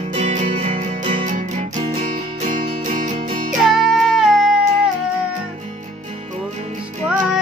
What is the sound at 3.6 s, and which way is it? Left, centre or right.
Music, centre.